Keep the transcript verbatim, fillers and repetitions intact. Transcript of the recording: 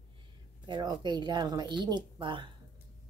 Pero okay lang, mainit pa.